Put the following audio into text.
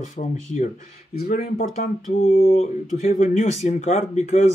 From here. It's very important to have a new SIM card because